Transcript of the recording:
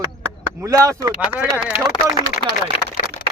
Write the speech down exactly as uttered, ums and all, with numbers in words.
मुलं असो, सगळ्या चौताळून उठणार आहे.